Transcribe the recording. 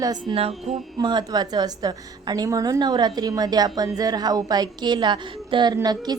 असणं खूप महत्त्वाचं असतं आणि म्हणून नवरात्रीमध्ये आपण जर हा उपाय केला तर नक्कीच.